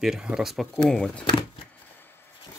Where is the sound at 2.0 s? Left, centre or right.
Left.